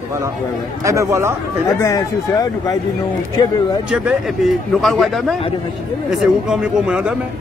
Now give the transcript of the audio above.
Voilà. Wè, wè. Ében, vwala. Ében, sé sa, nou kay di nou tjenbé rèd. Tjenbé, épi nou kay wè dèmen. A dèmen, si Dyé vé. É sé ou ki pran mikwo mwen dèmen.